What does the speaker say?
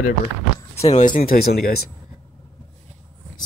Whatever. So anyways, let me tell you something, guys.